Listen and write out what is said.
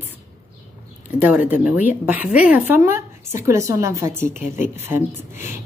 الدورة الدموية، بحذاها فما circulation lymphatique هذه، فهمت؟